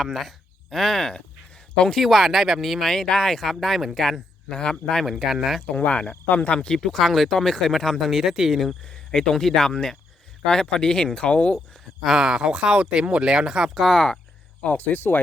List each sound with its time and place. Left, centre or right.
0.0 s speech: centre
2.0 s speech: centre
2.9 s speech: centre
4.4 s speech: centre
5.0 s speech: centre
5.6 s speech: left
6.5 s speech: centre
6.7 s speech: centre
8.8 s speech: centre
12.0 s speech: centre
13.7 s speech: centre
14.8 s speech: left